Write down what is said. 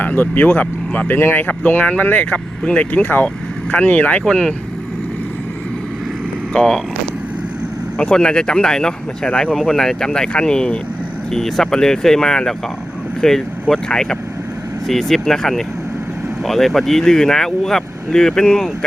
รถบิวครับว่าเป็นยังไงครับโรงงานวันแรกครับเพิ่งได้กินข้าวคันนี้หลายคน ก็ บางคนน่าจะจำได้เนาะไม่ใช่หลายคนบางคนน่าจะจำได้คันนี้ที่ซับปะเลอเคยมาแล้วก็เคยโพสต์ขายครับ40นะคันนี้ ก็เลยพอดีลือนะอู้ครับลือเป็น